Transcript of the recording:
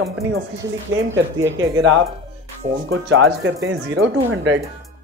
Company officially claim करती है कि अगर आप फ़ोन को चार्ज करते हैं 0 to 100।